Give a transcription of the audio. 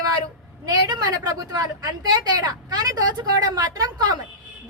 వారు, నేడు మన ప్రభుత్వాలు, అంతే తేడా. కానీ దోచుకోవడం మాత్రం కామన్.